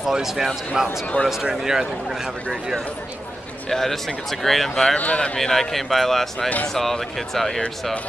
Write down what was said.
If all these fans come out and support us during the year, I think we're going to have a great year. Yeah, I just think it's a great environment. I mean, I came by last night and saw all the kids out here, so.